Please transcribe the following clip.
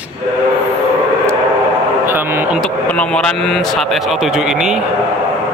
Untuk penomoran saat SO7 ini.